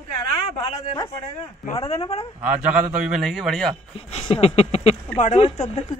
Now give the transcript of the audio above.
कह रहा भाड़ा देना पड़ेगा, भाड़ा देना पड़ेगा। हाँ जगह तो तभी मिलेगी बढ़िया। भाड़ा।